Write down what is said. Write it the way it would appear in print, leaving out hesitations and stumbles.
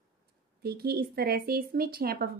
देखिए इस तरह से इसमें 6 पफ।